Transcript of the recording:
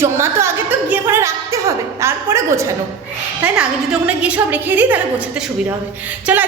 জমা তো আগে তো গিয়ে ওখানে রাখতে হবে, তারপরে গোছানো, তাই না? আগে যদি ওখানে গিয়ে সব রেখে দিই তাহলে গোছাতে সুবিধা হবে। চলো।